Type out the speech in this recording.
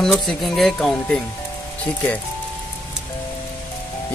हम लोग सीखेंगे काउंटिंग, ठीक है।